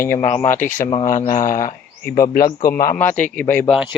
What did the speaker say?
Inyo mga kamatik sa mga na iba-vlog ko mga kamatik, iba-iba ang